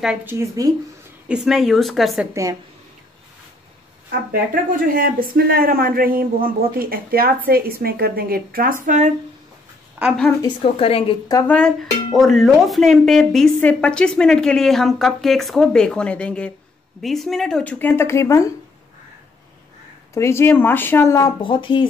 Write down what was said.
Type चीज़ भी इसमें use कर सकते हैं। अब बैटर को जो है बिस्मिल्लाहिर्रहमानिर्रहीम वो हम बहुत ही एहतियात से इसमें कर देंगे ट्रांसफ़र। अब हम इसको करेंगे कवर और लो फ्लेम पे 20 से 25 मिनट के लिए हम कप केक्स को बेक होने देंगे। 20 मिनट हो चुके हैं तकरीबन। तो लीजिए माशाल्लाह बहुत ही